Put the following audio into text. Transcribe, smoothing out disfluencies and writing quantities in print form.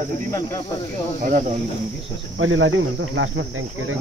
अहिले लगाइदिउँ न त लास्टमा।